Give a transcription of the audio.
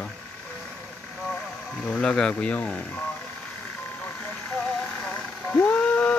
올라가고요. 와!